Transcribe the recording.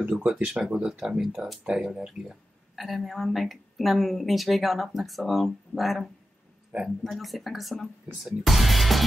Dolgot is megoldottál, mint a tejallergia. Remélem, meg nem nincs vége a napnak, szóval várom. Rendben. Nagyon szépen köszönöm. Köszönjük.